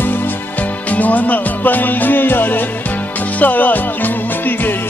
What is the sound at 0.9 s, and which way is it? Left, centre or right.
Music, left.